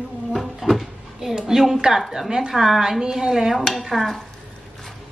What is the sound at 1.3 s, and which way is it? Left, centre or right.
Dishes, centre.